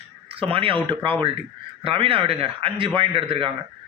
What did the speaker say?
So money out probability. Raveena விடுங்க, 5 point எடுத்திருக்காங்க.